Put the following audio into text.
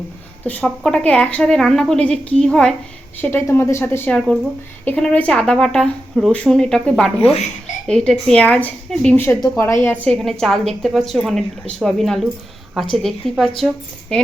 তো সব কটাকে একসাথে রান্না করলে যে কি হয় সেটাই তোমাদের সাথে শেয়ার করব। এখানে রয়েছে আদা বাটা, রসুন, এটাকে বাটবো, এইটা পেঁয়াজ, ডিম সেদ্ধ করাই আছে। এখানে চাল দেখতে পাচ্ছ, ওখানে সোয়াবিন আলু আছে দেখতেই পাচ্ছ।